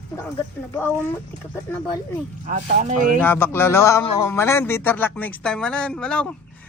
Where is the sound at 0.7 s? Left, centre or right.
Centre.